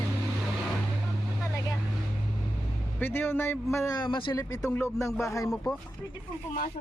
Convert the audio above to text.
Po talaga. Pwede yun na masilip itong loob ng bahay mo po? Pwede pong pumasok.